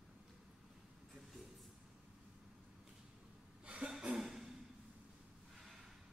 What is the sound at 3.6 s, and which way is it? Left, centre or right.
Cough, right.